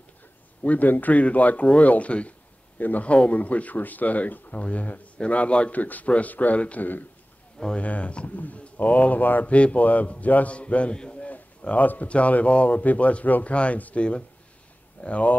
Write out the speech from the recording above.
We've been treated like royalty in the home in which we're staying. Oh, yes. And I'd like to express gratitude. Oh, yes. All of our people have just been, the hospitality of all of our people, that's real kind, Stephen. And all